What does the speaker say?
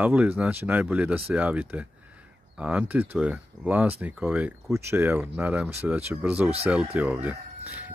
Znači najbolje da se javite Anti, to je vlasnik ove kuće i evo, nadam se da će brzo useliti ovdje.